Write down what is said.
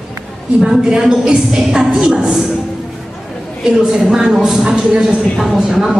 Y van creando expectativas en los hermanos a quienes respetamos y amamos.